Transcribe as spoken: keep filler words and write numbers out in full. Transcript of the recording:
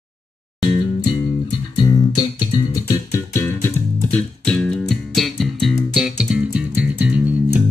(no speech)